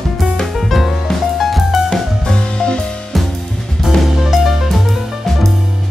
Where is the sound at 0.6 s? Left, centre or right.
Centre.